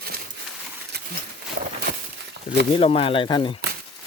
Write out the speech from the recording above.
สรุปนี้เรามาอะไรท่านนี่